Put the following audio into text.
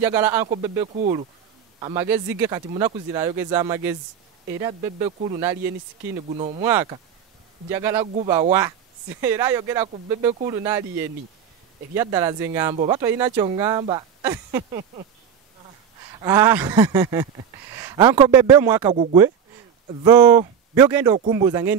Njagala Uncle Bebe Cool amagezi ge kati munaku zino ayogeza amagezi, era Bebe Cool n'Alien Skin guno omwaka njagala gubawa. Era ayogera ku Bebe Cool n'Alien, ebyaddala nze ngamba oba tolina ky'oŋŋamba. Ah, Uncle Bebe, omwaka gugwe, though byogenda okumbuuza.